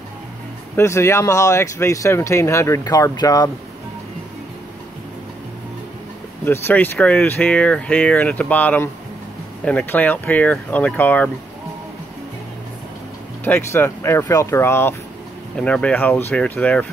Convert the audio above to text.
This is a Yamaha XV1700 carb job. There's three screws here, here, and at the bottom, and a clamp here on the carb. Takes the air filter off, and there'll be a hose here to the air filter.